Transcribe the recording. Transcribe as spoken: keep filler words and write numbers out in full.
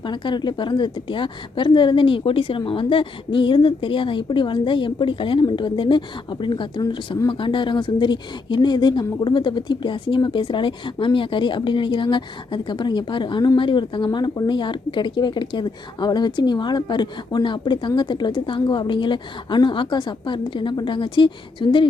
பணக்கார வீட்டில் பிறந்தது திட்டியா? பிறந்ததுலேருந்து நீ கோட்டீஸ்வரமாக வந்த, நீ இருந்தது தெரியாதா? எப்படி வாழ்ந்த, எப்படி கல்யாணம் பண்ணிட்டு வந்தேன்னு அப்படின்னு கத்தணும்னு செம்ம காண்டாகிறாங்க சுந்தரி. என்ன இது, நம்ம குடும்பத்தை பற்றி இப்படி அசிங்கமாக பேசுகிறாளே மாமியாக்காரி அப்படின்னு நினைக்கிறாங்க. அதுக்கப்புறம் இங்கே பாரு, அனு மாதிரி ஒரு தங்கமான பொண்ணு யாருக்கும் கிடைக்கவே கிடைக்காது, அவளை வச்சு நீ வாழப்பாரு, உன்னை அப்படி தங்கத்தட்டில் வச்சு தாங்குவா அப்படிங்கல. அனு ஆகாஷ் அப்பா இருந்துட்டு என்ன பண்ணுறாங்க, சி சுந்தரி.